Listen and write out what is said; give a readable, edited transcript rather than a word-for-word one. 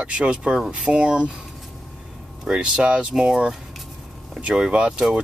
Shows perfect form. Grady Sizemore, Joey Votto.